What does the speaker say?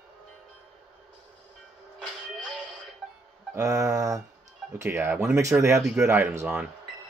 Okay, yeah, I want to make sure they have the good items on.